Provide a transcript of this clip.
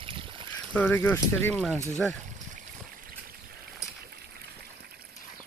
Şöyle göstereyim ben size.